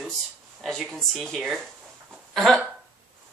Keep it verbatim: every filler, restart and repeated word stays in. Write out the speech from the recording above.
As you can see here.